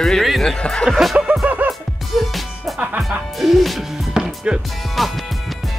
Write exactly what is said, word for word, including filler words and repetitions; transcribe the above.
You're eating it. Good.